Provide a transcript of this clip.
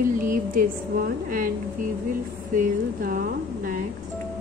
Leave this one and we will fill the next.